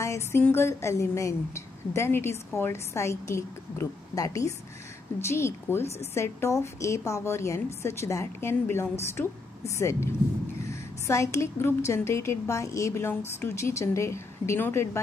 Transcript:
A single element, then it is called cyclic group. That is, G equals set of A power n such that n belongs to Z. Cyclic group generated by A belongs to G denoted by